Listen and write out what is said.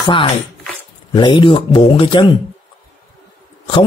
Phải lấy được 4 cái chân. Không.